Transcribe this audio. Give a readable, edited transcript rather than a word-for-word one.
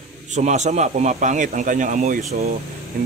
Sumasama, pumapangit ang kanyang amoy. So